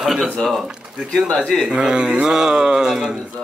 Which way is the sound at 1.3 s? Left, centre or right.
Centre.